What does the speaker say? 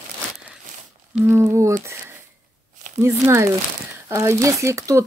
Ну вот. Не знаю, если кто-то